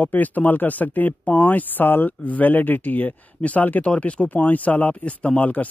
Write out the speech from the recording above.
पे इस्तेमाल कर सकते हैं। 5 साल वैलिडिटी है। मिसाल के तौर पे इसको 5 साल आप इस्तेमाल कर।